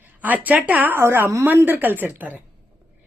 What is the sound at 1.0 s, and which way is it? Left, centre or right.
Speech, right.